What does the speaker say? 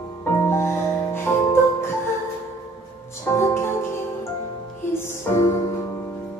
행복할 자격이 있어.